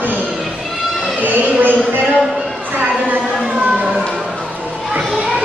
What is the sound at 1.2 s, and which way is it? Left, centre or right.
Speech, right.